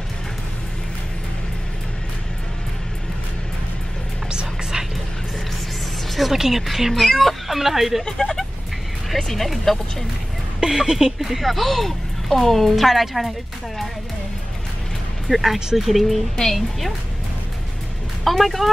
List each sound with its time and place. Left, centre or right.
4.3 s whispering: right
6.1 s speech: centre
8.0 s speech: centre
9.1 s speech: centre
10.6 s speech: centre
11.1 s speech: centre
15.2 s speech: centre
18.2 s speech: centre